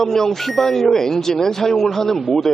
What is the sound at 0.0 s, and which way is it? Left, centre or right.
Speech, centre.